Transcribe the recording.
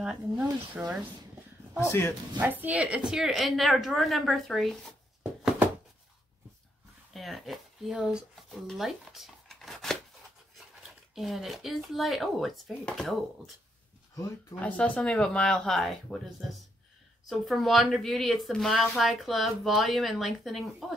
Not in those drawers. Oh, I see it. I see it. It's here in there, drawer number 3. And it feels light. And it is light. Oh, it's very gold. I like gold. I saw something about Mile High. What is this? So from Wander Beauty, it's the Mile High Club Volume and Lengthening. Oh,